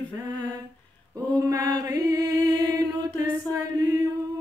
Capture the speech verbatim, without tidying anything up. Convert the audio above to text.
Ô Marie, nous te saluons.